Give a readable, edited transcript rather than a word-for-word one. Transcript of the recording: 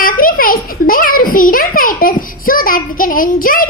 Sacrificed by our freedom fighters so that we can enjoy.